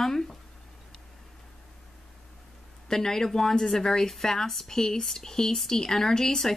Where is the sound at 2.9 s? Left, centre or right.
Centre.